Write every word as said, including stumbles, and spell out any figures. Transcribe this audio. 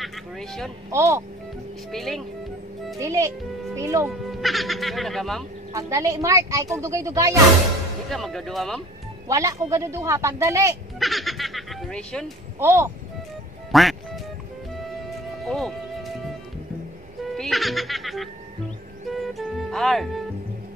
Operation. O. Spelling. Dili. Spilong. Sure na ka, ma'am? Pagdali, Mark, ay kong dugay-dugaya. Di ka magduduha, ma'am? Wala ko gaduduha, pagdali. Operation. O. O. P. R.